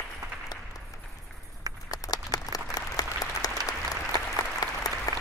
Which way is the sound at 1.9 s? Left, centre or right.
Left.